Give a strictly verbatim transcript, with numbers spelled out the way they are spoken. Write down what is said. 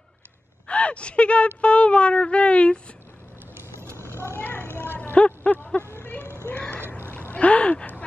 She got foam on her face. Oh yeah, you got uh,